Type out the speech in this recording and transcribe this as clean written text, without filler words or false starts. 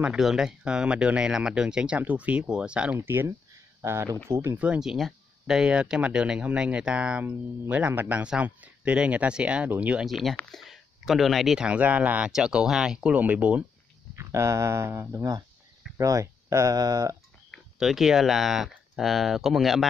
Mặt đường đây, mặt đường này là mặt đường tránh trạm thu phí của xã Đồng Tiến, Đồng Phú, Bình Phước anh chị nhé. Đây cái mặt đường này hôm nay người ta mới làm mặt bằng xong. Từ đây người ta sẽ đổ nhựa anh chị nhé. Con đường này đi thẳng ra là chợ Cầu 2, quốc lộ 14. Đúng rồi. Rồi, tới kia là có một ngã ba.